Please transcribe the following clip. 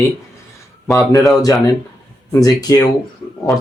বা আপনারাও জানেন যে কেউ।